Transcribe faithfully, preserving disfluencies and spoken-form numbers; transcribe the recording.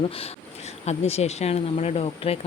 അതിനുശേഷമാണ് നമ്മൾ ഡോക്ടറെ.